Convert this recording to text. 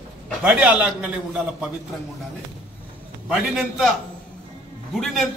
బడి అలాగనే ఉండాలి, పవిత్రంగా ఉండాలి. బడినెంత గుడినెంత.